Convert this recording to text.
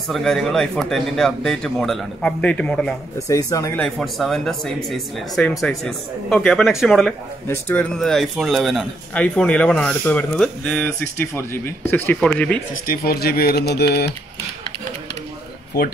കാര്യങ്ങളും iPhone 10-ന്റെ update മോഡലാണ്. Update മോഡലാണ്. സൈസ് ആണെങ്കിൽ ഐഫോൺ 7-ന്റെ സെയിം സൈസിൽ. Same size. Okay, അപ്പൊ next model? Next വരുന്നത് ഐഫോൺ 11 ആണ്. ഐഫോൺ 11 ആണ് അടുത്തത് വരുന്നത്. ഇത് 64 GB. 64 GB. 64 GB വരുന്നത്.